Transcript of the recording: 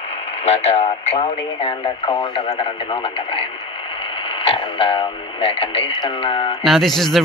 But cloudy and cold weather at the moment, Brian. And the condition. Now, this is the